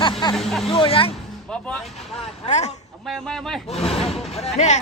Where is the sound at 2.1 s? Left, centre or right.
Left.